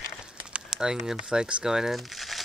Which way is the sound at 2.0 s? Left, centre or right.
Centre.